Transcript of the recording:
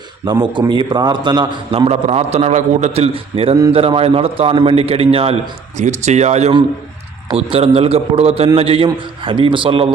നമുക്കും ഈ പ്രാർത്ഥന നമ്മുടെ പ്രാർത്ഥനകളുടെ കൂട്ടത്തിൽ നിരന്തരമായി നടത്താൻ വേണ്ടി കഴിഞ്ഞാൽ തീർച്ചയായും ഉത്തരം നൽകപ്പെടുക തന്നെ ചെയ്യും. ഹബീബ് സല്ലല്ലാഹു.